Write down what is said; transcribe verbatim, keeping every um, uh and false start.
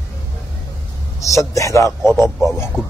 Saddexdaa qodob baa wax ku.